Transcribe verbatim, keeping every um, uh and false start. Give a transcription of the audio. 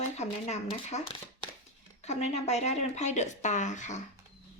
คำแนะนำนะคะ คำแนะนำใบแรกเป็นไพ่ The Star ค่ะ